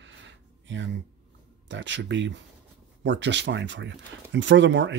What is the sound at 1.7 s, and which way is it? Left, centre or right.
Speech, right.